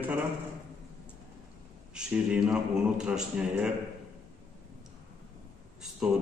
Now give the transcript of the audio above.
Širina unutrašnja je 100.